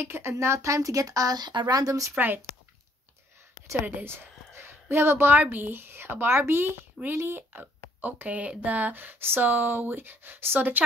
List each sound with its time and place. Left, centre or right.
0.0 s a woman's voice: right
2.1 s speech: right
3.8 s a woman's voice: right